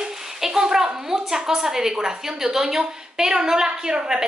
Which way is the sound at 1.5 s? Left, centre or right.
Centre.